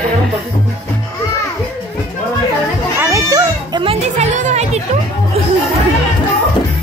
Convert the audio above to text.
A ver tú, mande saludos a YouTube.